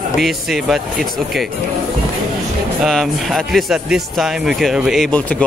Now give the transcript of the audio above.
Busy, but it's okay. At least at this time we can be able to go.